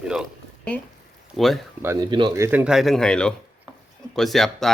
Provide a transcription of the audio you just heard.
พี่น้อง โอ้ยบาดนี้พี่น้องเอ้ยทั้งไทยทั้งไห้แล้ว ก็เสียบตา